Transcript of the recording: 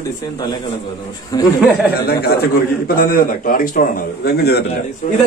Design തല കിടക്കുമായിരുന്നു. എല്ലാം കാച്ചക്കുറുക്കി. ഇപ്പൊ തന്നെ ക്ലാഡിംഗ് സ്റ്റോൺ ആണ് അത്. ഇതെങ്ങും ചെയ്തിട്ടില്ല.